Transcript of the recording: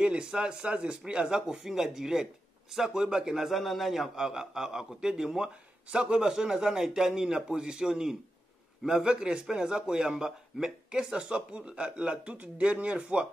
Sans esprit aza kofinga direct, sa koyeba ke naza na nani à côté de moi, sa koyeba soki naza na état nini, na position nini. Mais avec respect naza koyamba, mais que ça soit pour la toute dernière fois.